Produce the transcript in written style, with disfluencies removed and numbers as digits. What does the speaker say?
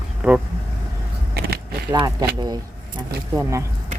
รถ ลาดกันเลยนะเพื่อนๆนะ